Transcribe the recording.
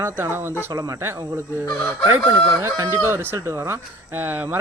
தானோ வந்து சொல்ல மாட்டேன். உங்களுக்கு ட்ரை பண்ணி பாருங்கள், கண்டிப்பாக ரிசல்ட் வரும்.